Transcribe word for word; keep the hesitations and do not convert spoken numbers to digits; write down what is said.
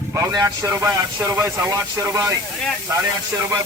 पावणे आठशे रुपये, आठशे रुपये, सव्वा आठशे रुपये, साडेआठशे रुपये.